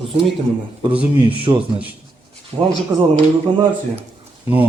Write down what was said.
Розумієте мене? Розумію, що значить. Вам вже казали мої виконавці, Ну.